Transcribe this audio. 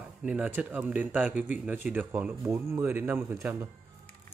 nên là chất âm đến tai quý vị nó chỉ được khoảng độ 40 đến 50% thôi.